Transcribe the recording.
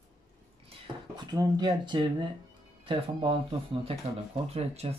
Kutunun diğer içeriğini telefon bağlantı noktasında tekrardan kontrol edeceğiz.